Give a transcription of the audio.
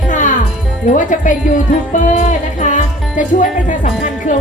ค่ะ หรือว่าจะเป็นยูทูบเบอร์นะคะ จะช่วยประชาสัมพันธ์โครง